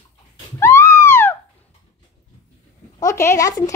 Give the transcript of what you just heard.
Ah! Okay, that's intense.